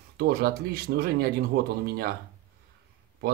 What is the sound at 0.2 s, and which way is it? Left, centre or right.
Speech, right.